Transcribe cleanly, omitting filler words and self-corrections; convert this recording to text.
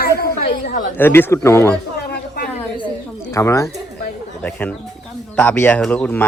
Biscuit না মামা, খাবো না। দেখেন তাবিয়া হলো ওর মা।